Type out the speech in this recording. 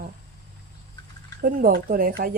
เพิ่นบอกตัวใดคะ